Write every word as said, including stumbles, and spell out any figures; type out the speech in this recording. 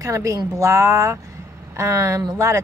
Kind of being blah. Um, a lot of